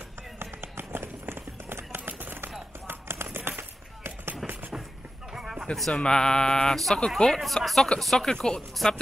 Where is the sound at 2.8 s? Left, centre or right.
Right.